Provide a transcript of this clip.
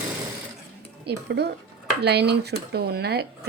ఇప్పుడు లైనింగ్ చుట్టూ ఉన్న